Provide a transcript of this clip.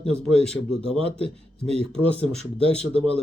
Зброї ще будуть давати, і ми їх просимо, щоб далі давали.